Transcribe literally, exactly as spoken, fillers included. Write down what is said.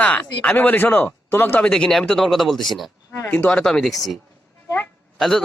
আমি বলি শোনো, তোমাকে তো আমি দেখিনি, আমি তো তোমার কথা বলতেছি না, কিন্তু আরে তো আমি দেখছি। তাহলে তো।